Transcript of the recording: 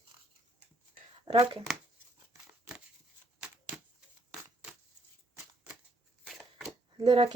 Раки. Для раків.